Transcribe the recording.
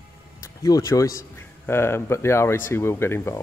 Your choice, but the RAC will get involved.